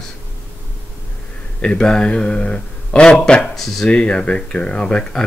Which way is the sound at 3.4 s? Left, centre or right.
Centre.